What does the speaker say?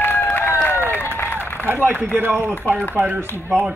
I'd like to get all the firefighters and volunteers.